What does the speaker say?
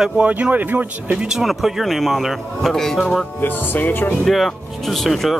Well, you know what? If you just want to put your name on there, that'll work. This is signature? Yeah, just signature.